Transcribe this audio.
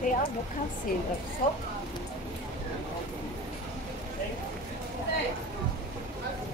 They are no can't see the.